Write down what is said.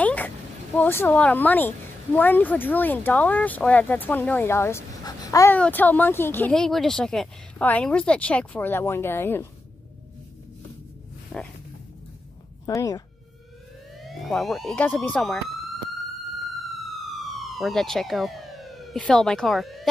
Bank? Well, this is a lot of money. $1 quadrillion? Or that's $1 million. I gotta go tell Monkey and Kid. Hey, wait a second. Alright, where's that check for that one guy? Alright. Not here. Come on, it got to be somewhere. Where'd that check go? It fell in my car.